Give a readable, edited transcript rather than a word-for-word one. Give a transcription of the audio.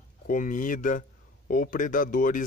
comida ou predadores.